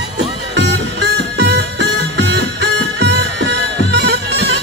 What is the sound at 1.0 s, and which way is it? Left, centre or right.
Music, right.